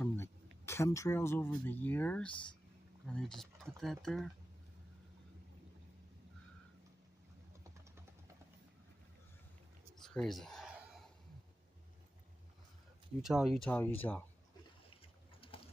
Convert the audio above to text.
From the chemtrails over the years, where they just put that there. It's crazy. Utah, Utah, Utah.